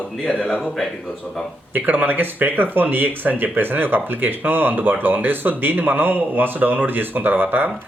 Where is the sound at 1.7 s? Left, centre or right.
Right.